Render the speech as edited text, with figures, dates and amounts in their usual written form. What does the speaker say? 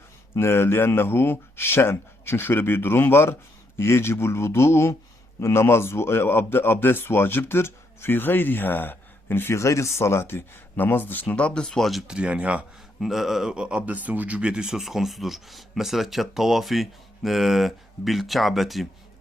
Li'ennehu şe'n. Çünkü şöyle bir durum var. Yecibul vudu'u, namaz, abdest vaciptir. Fi gayriha. Yani fi gayri salati. Namaz dışında da abdest vaciptir yani ha. Abdestin vücubiyeti söz konusudur. Mesela ket tavafi bil Ka'beti.